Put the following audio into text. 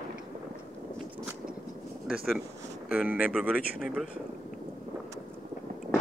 That's the neighbor village neighbors.